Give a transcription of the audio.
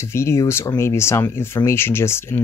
Videos or maybe some information just